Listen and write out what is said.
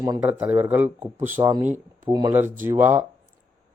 மன்ற தலைவர்கள் குப்புசாமி, பூமலர் ஜீவா.